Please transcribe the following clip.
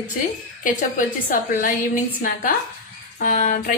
வச்சு கெச்சப் வச்சு சாப்பிட்லாம் ஈவினிங் ஸ்நாக்காக. ட்ரை.